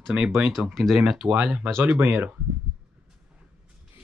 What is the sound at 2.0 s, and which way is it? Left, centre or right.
Speech, right.